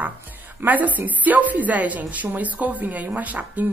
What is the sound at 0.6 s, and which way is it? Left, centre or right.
Speech, right.